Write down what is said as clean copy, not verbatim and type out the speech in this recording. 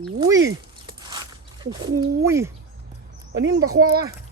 ย โอ้โหย วันนี้มันปลาคอวะ